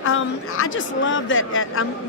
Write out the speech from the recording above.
I just love that. I'm